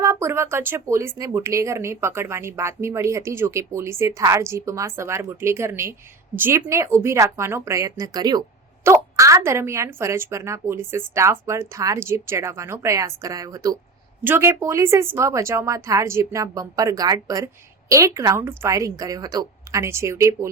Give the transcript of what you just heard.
પૂર્વ કચ્છ પોલીસને બુટલેગરને પકડવાની બાતમી મળી હતી. જો કે પોલીસે થાર જીપમાં સવાર બુટલેગરને જીપને ઊભી રાખવાનો પ્રયત્ન કર્યો તો આ દરમિયાન ફરજ પરના પોલીસ સ્ટાફ પર થાર જીપ ચડાવવાનો પ્રયાસ કરાયો હતો. જો કે પોલીસે સ્વ બચાવમાં થાર જીપના બમ્પર ગાર્ડ પર એક રાઉન્ડ ફાયરિંગ કર્યો હતો અને છેવટે.